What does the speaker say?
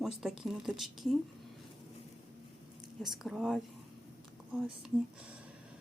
Ось такі ниточки. Яскраві, класні.